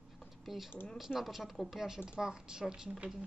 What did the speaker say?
Peaceful. No to na początku pierwsze dwa, trzy odcinki.